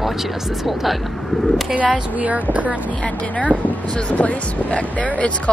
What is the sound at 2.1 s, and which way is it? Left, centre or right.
Speech, right.